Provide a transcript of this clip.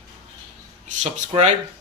Subscribe.